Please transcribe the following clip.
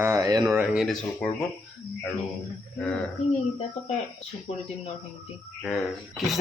এয়া নৰসিংহী দি জোল কৰিব আৰু শিঙিকেইটা তোকে জোল কৰি দিম নৰসিংহ দি।